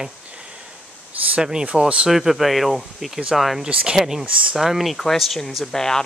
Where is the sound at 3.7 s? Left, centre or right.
Right.